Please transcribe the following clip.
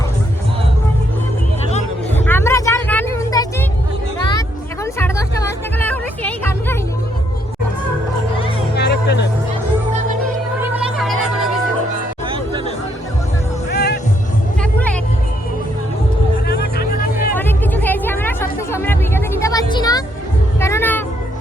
আমরা যার গান শুনতে এসেছি, রাত এখন 10:30 বাজতে গেলে এখনো সেই গান গাইনি। ছাড়ে না কোনো কিছু। সবগুলো একই। অনেক কিছু খেয়েছি আমরা, সব কিছু আমরা ভিডিওতে নিতে পারছি না, কেননা।